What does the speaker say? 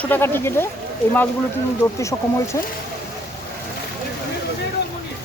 টাকা টিকিটে এই মাছগুলো তিনি ধরতে সক্ষম হয়েছেন।